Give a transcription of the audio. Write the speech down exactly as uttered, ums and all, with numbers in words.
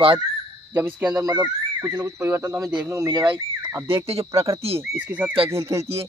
बाद जब इसके अंदर मतलब कुछ ना कुछ परिवर्तन तो हमें देखने को मिलेगा ही। अब देखते हैं जो प्रकृति है इसके साथ क्या खेल खेलती है।